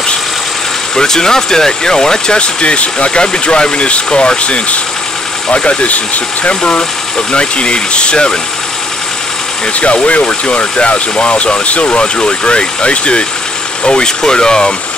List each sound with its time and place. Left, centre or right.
0.9 s speech: centre
9.8 s speech: left; by 14.7 s centre